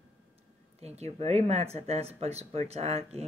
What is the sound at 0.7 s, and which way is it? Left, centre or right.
Speech, right.